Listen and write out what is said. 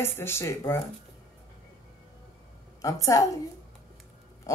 And shit, bruh. I'm telling you.